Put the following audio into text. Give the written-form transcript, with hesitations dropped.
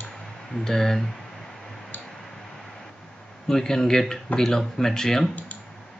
Then we can get bill of material.